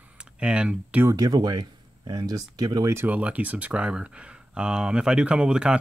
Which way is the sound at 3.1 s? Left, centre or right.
Right.